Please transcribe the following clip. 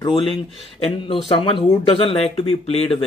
Controlling and someone who doesn't like to be played with.